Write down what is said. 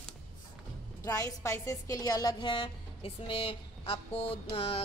Dry spices के लिए अलग है। इसमें आपको।